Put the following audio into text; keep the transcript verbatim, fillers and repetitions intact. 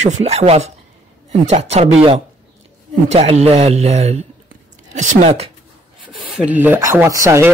شوف الأحواض نتاع التربية نتاع الأسماك في الأحواض الصغيرة.